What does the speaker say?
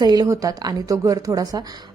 सैल होतात आणि तो गर थोडासा.